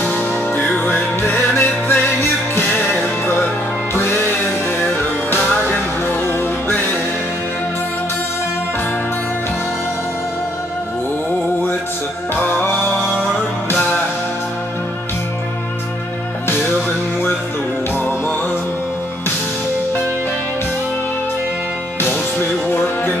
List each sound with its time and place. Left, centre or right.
0.1 s music: centre; by 3.3 s left
5.3 s music: left
12.5 s music: left